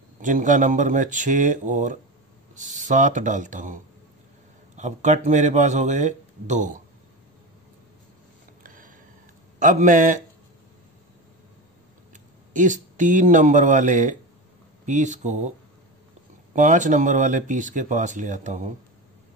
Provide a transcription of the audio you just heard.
जिनका नंबर मैं 6 और 7 डालता हूँ। अब कट मेरे पास हो गए 2। अब मैं इस 3 नंबर वाले पीस को 5 नंबर वाले पीस के पास ले आता हूँ।